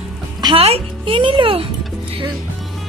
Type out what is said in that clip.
हाय, ये नहीं लो।